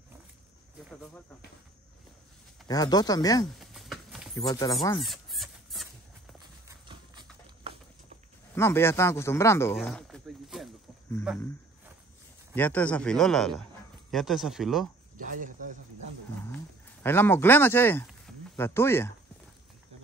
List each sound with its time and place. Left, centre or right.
0.8 s cricket: centre
2.7 s speech: centre
3.5 s clip-clop: centre
4.4 s speech: centre
5.0 s fowl: centre
6.4 s clip-clop: centre
8.5 s speech: centre
12.5 s speech: centre
15.1 s speech: right
16.4 s speech: centre